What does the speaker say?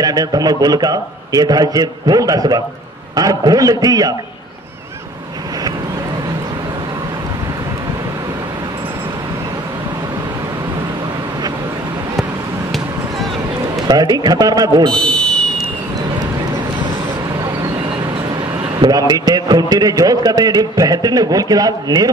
धमा गोल का ये था जे गोल दासबा और गोल दिया। अड़ी खतरनाक गोल। मीटे खुंटी रे जोश करते बेहतरीन गोल किला।